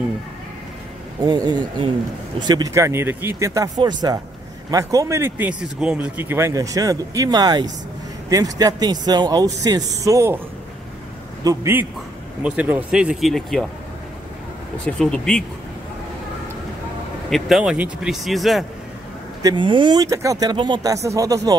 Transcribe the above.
um sebo de carneiro aqui e tentar forçar. Mas como ele tem esses gomos aqui que vai enganchando, e mais, temos que ter atenção ao sensor do bico. Eu mostrei pra vocês aqui, ele aqui, ó, o sensor do bico. Então a gente precisa ter muita cautela para montar essas rodas novas.